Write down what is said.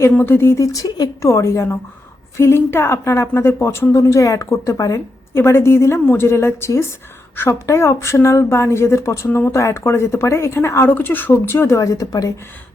এর মধ্যে দিয়ে দিচ্ছি একটু অরিগানো। ফিলিংটা আপনারা আপনাদের পছন্দ অনুযায়ী অ্যাড করতে পারেন। এবারে দিয়ে দিলাম মোজারেলা চিজ। সবটাই অপশনাল বা নিজেদের পছন্দ মতো অ্যাড করা যেতে পারে। এখানে আরও কিছু সবজিও দেওয়া যেতে পারে।